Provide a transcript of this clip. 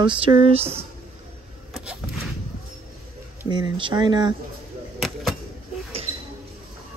Posters made in China.